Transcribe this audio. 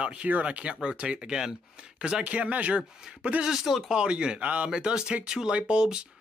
Out here, and I can't rotate again because I can't measure, but this is still a quality unit. It does take two light bulbs.